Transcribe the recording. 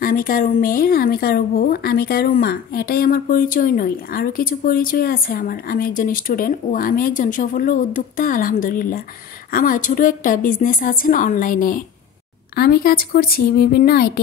আমি কারো মেয়ে, আমি কারো বউ, আমি কারো মা, এটাই আমার পরিচয় নয়। আরও কিছু পরিচয় আছে আমার। আমি একজন স্টুডেন্ট ও আমি একজন সফল উদ্যোক্তা, আলহামদুলিল্লাহ। আমার ছোট একটা বিজনেস আছেন অনলাইনে। আমি কাজ করছি বিভিন্ন আইটেম।